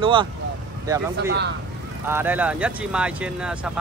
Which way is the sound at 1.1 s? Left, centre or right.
Right.